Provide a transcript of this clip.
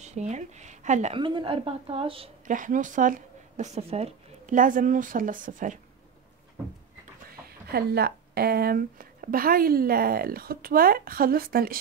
20. هلا من ال14 رح نوصل للصفر، لازم نوصل للصفر. هلا بهاي الخطوة خلصنا. الإشي.